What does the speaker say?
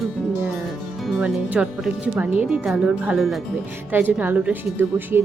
মানে চটপটা কিছু বানিয়ে দিই, তাহলে ওর ভালো লাগবে। তাই জন্য আলুটা সিদ্ধ বসিয়ে।